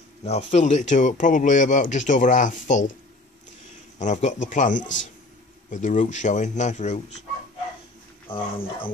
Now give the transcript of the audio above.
Now I've filled it to probably about just over half full, and I've got the plants with the roots showing, nice roots, and I'm